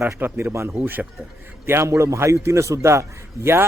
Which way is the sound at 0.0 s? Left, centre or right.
Right.